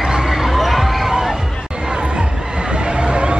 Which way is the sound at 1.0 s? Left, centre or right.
Centre.